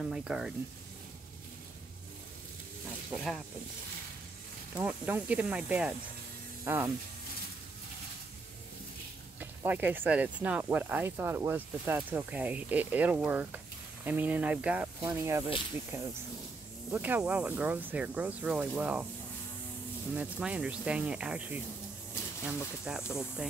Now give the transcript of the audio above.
In my garden. That's what happens. Don't get in my beds. Like I said, it's not what I thought it was, but that's okay. It'll work. I mean, and I've got plenty of it because look how well it grows here. It grows really well. And it's my understanding it actually, and look at that little thing.